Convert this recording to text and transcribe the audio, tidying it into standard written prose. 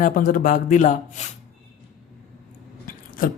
आपण जर भाग दिला तर.